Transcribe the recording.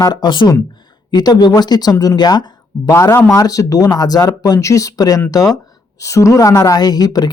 असून इथं व्यवस्थित समजून घ्या, 12 मार्च 2025 पर्यंत सुरू राहणार आहे ही प्रक्रिया.